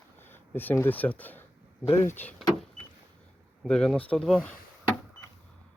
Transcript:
89, 92.